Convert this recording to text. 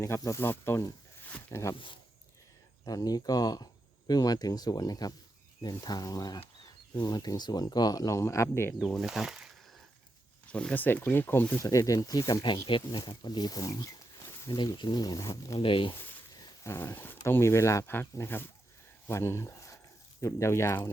นะครับรอบๆต้น นะครับ ตอนนี้ก็เพิ่งมาถึงสวนนะครับ เดินทางมาเพิ่งมาถึงสวนก็ลองมาอัปเดตดูนะครับ สวนเกษตรคุณนิคมที่สวนเอเดนที่กำแพงเพชรนะครับพอดีผม ไม่ได้อยู่ที่นี่นะครับ ก็เลย ต้องมีเวลาพักนะครับ วัน หยุดยาวๆ